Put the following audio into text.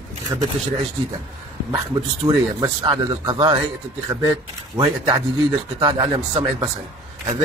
انتخابات تشريعية جديدة، محكمة دستورية، مجلس أعلى للقضاء، هيئة انتخابات، وهيئة تعديليه للقطاع الاعلام السمعي البصري. هذا.